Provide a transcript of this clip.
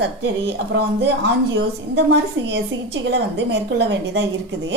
Surgery, அப்புறம் வந்து ஆஞ்சியோஸ், இந்த மாதிரி சிகிச்சைகளை வந்து மேற்கொள்ள வேண்டியதாக இருக்குது.